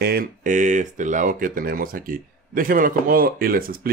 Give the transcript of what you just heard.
En este lago que tenemos aquí. Déjenme lo acomodo y les explico.